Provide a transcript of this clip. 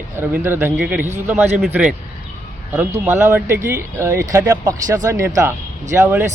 रवींद्र धंगेकर हे सुद्धा माझे मित्र आहेत, परंतु मला वाटते की एखाद्या पक्षाचा नेता ज्यावेळेस